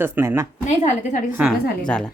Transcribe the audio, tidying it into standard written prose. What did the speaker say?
नाही ना? नाही झालं, ते साडीचं सगळं झालेलं. झाला.